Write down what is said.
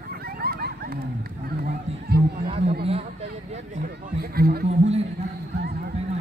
เขาเรียกว่าเตะถูกนะครับลูกนี้ เตะถูกตัวผู้เล่นนะครับเข้าช้าไปหน่อย